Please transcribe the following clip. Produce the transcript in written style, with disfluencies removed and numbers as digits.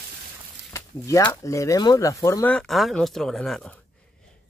Ya le vemos la forma a nuestro granado.